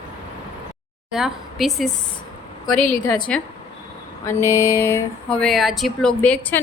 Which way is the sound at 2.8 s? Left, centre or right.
Left.